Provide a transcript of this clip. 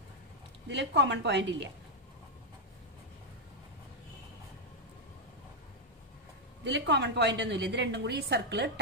ഇതിൽ common point ഇല്ല, ഇതിൽ കോമൺ പോയിന്റ് ഒന്നുമില്ല. ഇത് രണ്ടും കൂടി ഈ സർക്കിള്.